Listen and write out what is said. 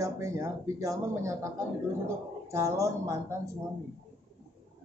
HP-nya, Vicky Alman menyatakan ditulis itu calon mantan suami.